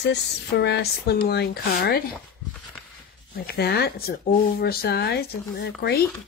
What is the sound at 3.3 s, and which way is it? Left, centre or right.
Speech, left.